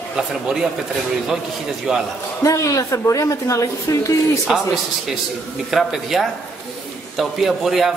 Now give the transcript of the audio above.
Λαθρεμπορία πετρελαιοειδών και χίλια δυο άλλα. Ναι, αλλά η λαθρεμπορία με την αλλαγή φύλου τι σχέση; Άμεση σχέση. Μικρά παιδιά τα οποία μπορεί αύριο.